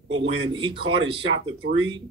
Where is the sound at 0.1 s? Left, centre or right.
Right.